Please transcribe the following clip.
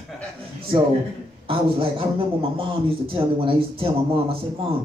So I was like, I remember my mom used to tell me when I used to tell my mom, I said, Mom,